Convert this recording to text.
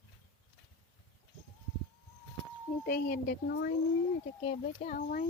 มีแต่เห็ดเด็กน้อยเนี่ย จะเก็บหรือจะเอาไว้